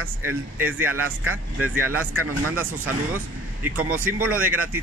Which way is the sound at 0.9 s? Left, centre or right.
Right.